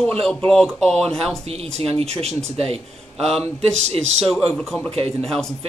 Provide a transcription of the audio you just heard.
Little blog on healthy eating and nutrition today. This is so overcomplicated in the health and